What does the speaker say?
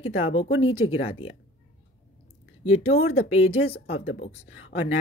किताबों को नीचे गिरा दिया। You tore the pages of the books. और।